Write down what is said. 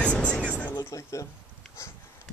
I look like them.